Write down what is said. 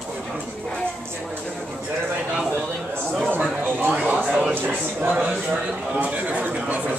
Is everybody done building?